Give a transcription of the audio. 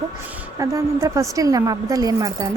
ಅದಾದ ನಂತರ ಫಸ್ಟ್ ಇಲ್ಲಿ ನಮ್ಮ ಹಬ್ಬದಲ್ಲಿ ಏನು ಮಾಡ್ತಾರೆ.